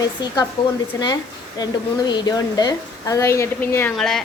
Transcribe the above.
Messi cup പൊന്തിച്ചണ 2-3 video ഉണ്ട്. അത് കഴിഞ്ഞിട്ട് പിന്നെ ഞങ്ങളെ.